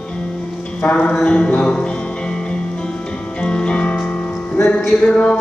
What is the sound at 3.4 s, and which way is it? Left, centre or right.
Music, left.